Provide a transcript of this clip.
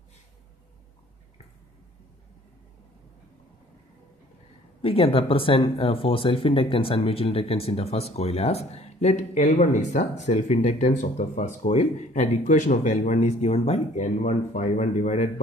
We can represent for self-inductance and mutual inductance in the first coil as, let L1 is the self-inductance of the first coil and equation of L1 is given by N1 phi 1 divided